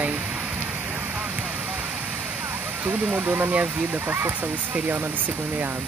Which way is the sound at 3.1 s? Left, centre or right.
Right.